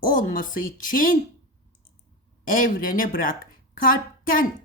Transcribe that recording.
olması için evrene bırak. Kalpten.